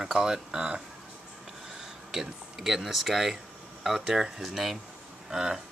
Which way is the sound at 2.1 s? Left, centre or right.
Centre.